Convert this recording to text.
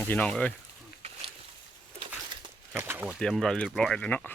พี่น้องเอ้ย กับข้าวเตรียมไว้เรียบร้อยแล้วเนาะ